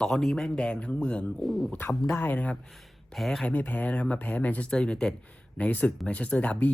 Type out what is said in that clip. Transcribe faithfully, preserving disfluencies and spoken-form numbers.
ตอนนี้แม่งแดงทั้งเมืองโอ้ทำได้นะครับ แพ้ใครไม่แพ้นะครับ มาแพ้แมนเชสเตอร์ยูไนเต็ดในศึกแมนเชสเตอร์ดาร์บี้